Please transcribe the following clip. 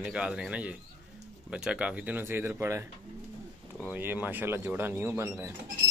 निकाल रहे हैं ना, ये बच्चा काफ़ी दिनों से इधर पड़ा है, तो ये माशाल्लाह जोड़ा न्यू बन रहा है।